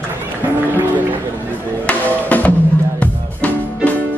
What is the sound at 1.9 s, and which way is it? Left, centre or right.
Music, centre.